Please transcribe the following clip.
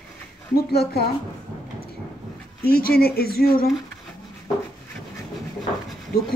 Mutlaka iyicene eziyorum.